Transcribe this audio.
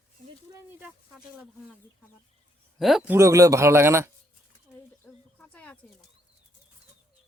তুলে নিটা, কাঁচাগুলো ভালো লাগবে খাবার। হ্যাঁ, পুরোগুলো ভালো লাগে না। এই কাঁচাই আছে এলা।